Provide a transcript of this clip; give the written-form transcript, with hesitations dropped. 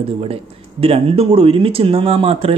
ഇവിടെ. ഇത് രണ്ടും കൂടെ ഒരുമിച്ച് നിന്നാൽ മാത്രമേ.